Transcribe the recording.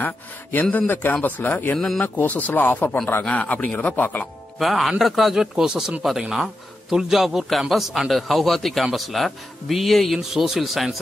எந்தெந்த கேம்பஸ்ல என்னென்ன கோர்சஸ் எல்லாம் ஆஃபர் பண்றாங்க அப்படிங்கிறத பார்க்கலாம். இப்போ அண்டர் கிராஜுவேட் கோர்சஸ்ன்னு பார்த்தீங்கன்னா Tuljapur campus and Guwahati கேம்பஸ்ல BA in social science.